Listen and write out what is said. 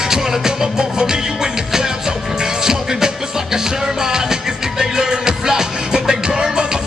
Trying to come up off of me, you in the clouds open. Smoking dope, it's like a Sherman. Niggas think they learn to fly, but they burn mother.